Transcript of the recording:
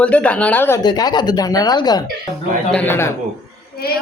बोलते धनाडाल खाते, काय खाते? धनाडाल का? धनाडाल.